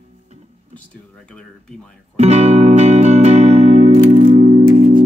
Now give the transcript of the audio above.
Just do the regular B minor chord.